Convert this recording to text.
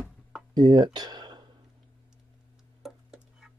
it.